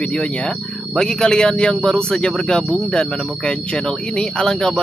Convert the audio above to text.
Videonya. Bagi kalian yang baru saja bergabung dan menemukan channel ini, alangkah